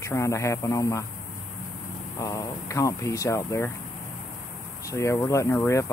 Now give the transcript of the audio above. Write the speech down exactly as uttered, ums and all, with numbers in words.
Trying to happen on my uh, comp piece out there. So yeah, we're letting her rip.